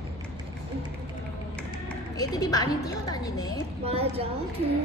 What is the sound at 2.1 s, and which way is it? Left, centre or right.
A woman's voice, centre.